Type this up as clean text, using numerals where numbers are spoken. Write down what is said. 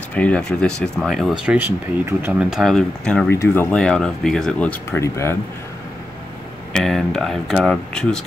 Page after this is my illustration page, which I'm entirely going to redo the layout of because it looks pretty bad. And I've got to choose.